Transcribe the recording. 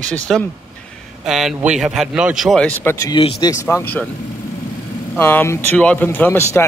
System, and we have had no choice but to use this function to open thermostat.